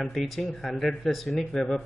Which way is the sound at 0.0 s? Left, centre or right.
Centre.